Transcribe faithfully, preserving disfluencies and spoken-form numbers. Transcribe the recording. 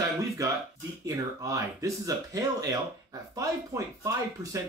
Time we've got the Inner Eye. This is a pale ale at five point five percent.